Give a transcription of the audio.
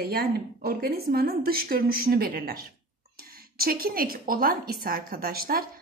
Yani organizmanın dış görünüşünü belirler. Çekinik olan ise arkadaşlar